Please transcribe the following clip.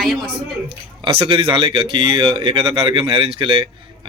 कायम असू दे. असं कधी झालंय का की एखादा कार्यक्रम अरेंज केलाय?